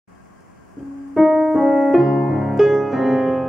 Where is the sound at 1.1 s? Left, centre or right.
Centre.